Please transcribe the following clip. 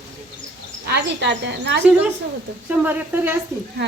आधी तात्या आधी कसं होतं? 100 एक तरी असतील.